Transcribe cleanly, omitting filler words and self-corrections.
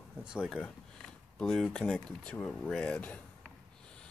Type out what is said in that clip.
It's like a blue connected to a red.